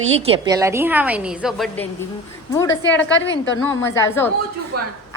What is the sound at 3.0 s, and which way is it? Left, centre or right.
Speech, left.